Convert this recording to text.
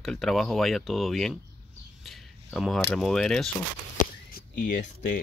Que el trabajo vaya todo bien. Vamos a remover eso. Y